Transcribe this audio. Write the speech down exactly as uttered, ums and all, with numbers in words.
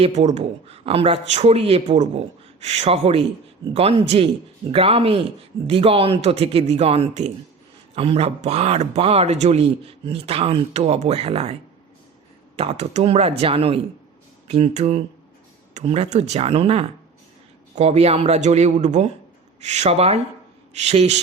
পড়ব, আমরা ছড়িয়ে পড়ব শহরে, গঞ্জে, গ্রামে, দিগন্ত থেকে দিগন্তে। আমরা বারবার জ্বলি নিতান্ত অবহেলায়, তা তো তোমরা জানোই, কিন্তু তোমরা তো জানো না কবে আমরা জ্বলে উঠব সবাই। শেষ।